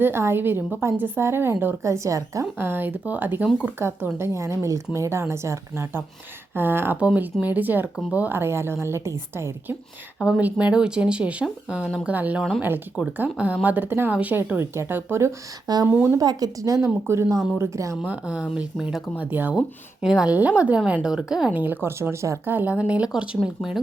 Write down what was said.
ഇത് ആയി വരുമ്പോൾ പഞ്ചസാര വേണ്ടവർക്ക് അത് ചേർക്കാം. ഇതിപ്പോൾ അധികം കുറുക്കാത്തതുകൊണ്ട് ഞാൻ മിൽക്ക് മെയ്ഡാണ് ചേർക്കുന്നത് കേട്ടോ. അപ്പോൾ മിൽക്ക് മെയ്ഡ് ചേർക്കുമ്പോൾ അറിയാലോ നല്ല ടേസ്റ്റായിരിക്കും. അപ്പോൾ മിൽക്ക് മെയ്ഡ് ഒഴിച്ചതിന് ശേഷം നമുക്ക് നല്ലോണം ഇളക്കി കൊടുക്കാം. മധുരത്തിന് ആവശ്യമായിട്ട് ഒഴിക്കാം കേട്ടോ. ഇപ്പോൾ ഒരു 3 പാക്കറ്റിന് നമുക്കൊരു 400 ഗ്രാം മിൽക്ക് മെയ്ഡൊക്കെ മതിയാവും. ഇനി നല്ല മധുരം വേണ്ടവർക്ക് വേണമെങ്കിൽ കുറച്ചും കൂടി ചേർക്കാം, അല്ലാന്നുണ്ടെങ്കിൽ കുറച്ച് മിൽക്ക് മെയ്ഡും.